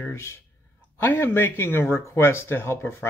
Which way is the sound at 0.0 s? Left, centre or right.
Left.